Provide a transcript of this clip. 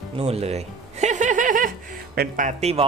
นู่นเลย เป็นปาร์ตี้